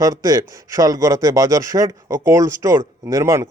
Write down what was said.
স্বার্থে শালগড়াতে বাজার শেড ও cold store নির্মাণ।